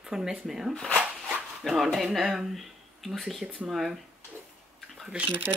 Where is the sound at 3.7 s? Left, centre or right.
Centre.